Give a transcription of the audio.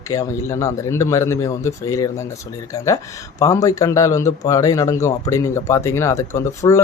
அவன் இல்லைன்னா அந்த ரெண்டு மருந்துமே வந்து ஃபெயிலியர் தாங்க சொல்லியிருக்காங்க. பாம்பை கண்டால் வந்து படை நடுங்கும் அப்படின்னு நீங்கள் பார்த்தீங்கன்னா அதுக்கு வந்து ஃபுல்.